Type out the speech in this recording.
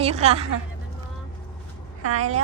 อยู่ค่ะ หายแล้ว